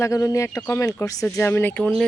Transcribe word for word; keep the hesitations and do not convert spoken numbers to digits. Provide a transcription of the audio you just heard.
লাগানো নিয়ে একটা কমেন্ট করছে যে আমি নাকি অন্যের।